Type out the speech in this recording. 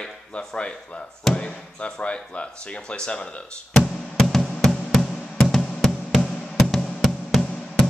Left, right, left, right, left, right, left. So you're going to play 7 of those.